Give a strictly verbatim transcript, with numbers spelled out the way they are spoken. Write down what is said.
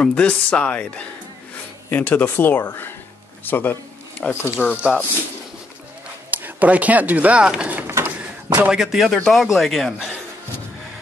From this side into the floor so that I preserve that. But I can't do that until I get the other dog leg in.